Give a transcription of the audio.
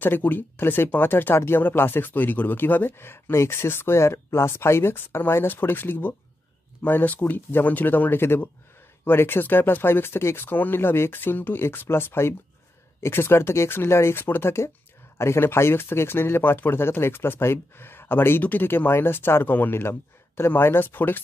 4-এ 20। তাহলে সেই 5 আর 4 দিয়ে আমরা প্লাস এক্স তৈরি করবো কীভাবে না, x square plus five x আর minus four x লিখবো, মাইনাস 20 যেমন ছিল তেমন রেখে দেবো। এবার x square plus five x থেকে এক্স কমন নিলে হবে x into x plus five. X square থেকে এক্স নিলে আর এক্স পড়ে থাকে, আর এখানে ফাইভ এক্স থেকে এক্স নিলে 5 পড়ে থাকে, তাহলে x plus five. আবার এই দুটি থেকে মাইনাস 4 কমন নিলাম, তাহলে minus four x.